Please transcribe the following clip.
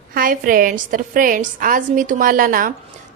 hi friends, तर friends, आज मी तुम्हाला ना